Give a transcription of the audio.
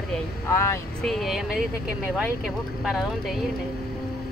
De ahí. Ay, no. Sí, ella me dice que me vaya y que busque para dónde irme.